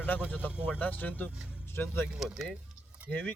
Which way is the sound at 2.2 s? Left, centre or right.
Centre.